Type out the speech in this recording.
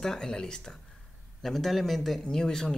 En la lista. Lamentablemente, Newbison.